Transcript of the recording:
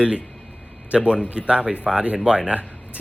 Lyric จะบนกีตาร์ไฟฟ้าที่เห็นบ่อยนะ